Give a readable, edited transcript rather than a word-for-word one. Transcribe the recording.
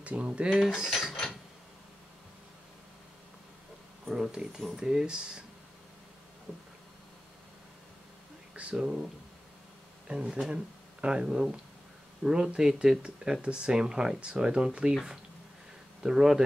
Rotating this, rotating this, like so, and then I will rotate it at the same height so I don't leave the rod.